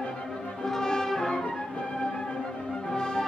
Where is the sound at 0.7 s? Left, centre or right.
Centre.